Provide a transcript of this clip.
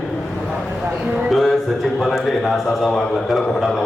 तो सचिन पलांडे ना असा असा वागला, त्याला घोडा लावला.